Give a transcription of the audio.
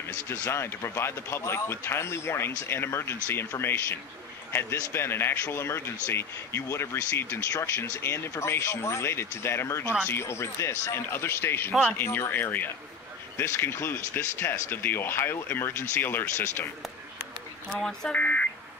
Is designed to provide the public with timely warnings and emergency information. Had this been an actual emergency, you would have received instructions and information related to that emergency over this and other stations in your area. This concludes this test of the Ohio Emergency Alert System. 117.